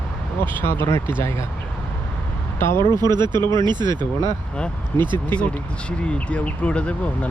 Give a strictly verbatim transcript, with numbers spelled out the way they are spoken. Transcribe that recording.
অসাধারণ একটি জায়গা। টাওয়ারের উপরে যেতে হলে মনে হয় নিচে যেতে হবে না? হ্যাঁ, নিচের থেকে সিঁড়ি দিয়ে উপরে উঠে যাবো না।